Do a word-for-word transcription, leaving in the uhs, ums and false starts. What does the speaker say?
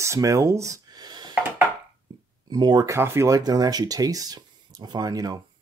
Smells more coffee-like than it actually tastes. I find, you know,